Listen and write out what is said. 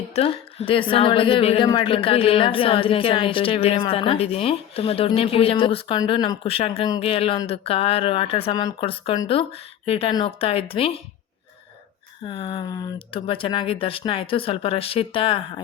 ಇತ್ತು. ದೇವಸ್ಥಾನದೊಳಗೆ ವಿಡಿಯೋ ಮಾಡ್ಲಿಕ್ಕೆ ಆಗಲಿಲ್ಲ, ಸೊ ಅದಕ್ಕೆ ನಾನು ಇಷ್ಟೇ ವಿಡಿಯೋ ಮಾಡ್ಕೊಂಡಿದ್ದೀನಿ. ತುಂಬ ದೊಡ್ಡ ಇನ್ನೇ ಪೂಜೆ ಮುಗಿಸ್ಕೊಂಡು ನಮ್ಮ ಕುಶಾಂಕಂಗೆ ಎಲ್ಲ ಒಂದು ಕಾರ್ ಆಟ ಸಾಮಾನು ಕೊಡಿಸ್ಕೊಂಡು ರಿಟರ್ನ್ ಹೋಗ್ತಾ ಇದ್ವಿ. ತುಂಬ ಚೆನ್ನಾಗಿ ದರ್ಶನ ಆಯಿತು. ಸ್ವಲ್ಪ ರಶ್ ಇತ್ತಾ.